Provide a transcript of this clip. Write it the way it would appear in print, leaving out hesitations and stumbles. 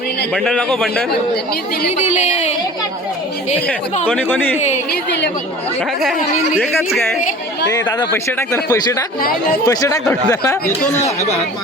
Bundle दाखव, bundle. मी दिले. कोणी कोणी? मी दिले. हा काय, एकच काय? ए दादा, पैसे टाक जरा, पैसे टाक, पैसे टाक थोडे जरा.